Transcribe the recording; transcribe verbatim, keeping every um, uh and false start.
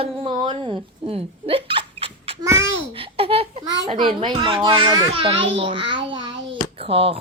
มนอืม ไม่ ไม่ ประเด็นไม่มองอะเด็กต้องไม่มอง อะไร คอ